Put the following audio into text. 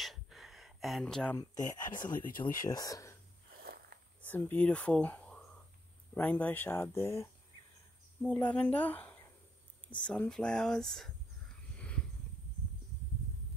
And they're absolutely delicious. Some beautiful rainbow chard there. More lavender, sunflowers.